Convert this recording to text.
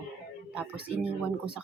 Tapos iniwan ko sa